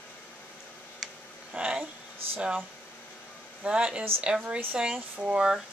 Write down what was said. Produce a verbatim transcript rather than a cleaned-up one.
Okay, so that is everything for.